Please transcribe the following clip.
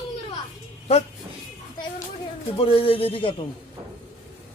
তুই পরে এই কাটুম।